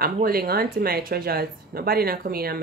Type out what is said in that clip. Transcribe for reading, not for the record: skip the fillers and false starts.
I'm holding on to my treasures. Nobody not coming in.